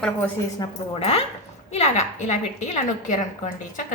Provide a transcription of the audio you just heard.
కోసేసినప్పుడు కూడా ఇలాగా ఇలా పెట్టి ఇలా నొక్కారనుకోండి, చక్కగా.